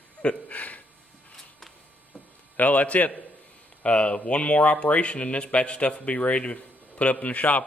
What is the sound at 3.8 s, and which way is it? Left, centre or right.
A man's voice, left.